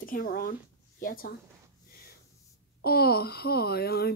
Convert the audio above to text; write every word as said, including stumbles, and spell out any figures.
The camera on? Yeah, it's on. Oh, hi, I'm